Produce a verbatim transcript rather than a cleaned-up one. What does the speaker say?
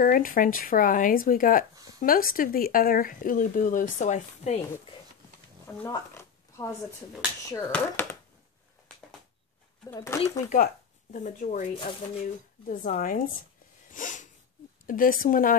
And French fries. We got most of the other Ulubulu, so I think. I'm not positively sure. But I believe we got the majority of the new designs. This one I